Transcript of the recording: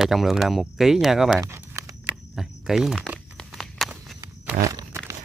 Trọng lượng là 1 kg nha các bạn. Đây, ký nè. Đó.